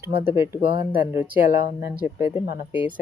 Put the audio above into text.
ముద్ద పెట్టుకోగానే దాని రుచి ఎలా ఉందని చెప్పేది మన ఫేస్.